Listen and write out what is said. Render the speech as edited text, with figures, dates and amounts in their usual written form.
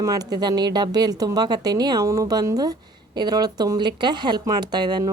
ಮಾಡ್ತಿದ್ದಾನೆ. ಈ ಡಬ್ಬಿಯಲ್ಲಿ ತುಂಬಾಕತ್ತೀನಿ, ಅವನು ಬಂದು ಇದ್ರೊಳಗೆ ತುಂಬಲಿಕ್ಕೆ ಹೆಲ್ಪ್ ಮಾಡ್ತಾ ಇದ್ದಾನೆ.